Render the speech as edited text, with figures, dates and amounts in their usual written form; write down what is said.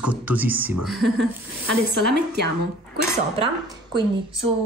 Scottosissima. Adesso la mettiamo qui sopra, quindi su.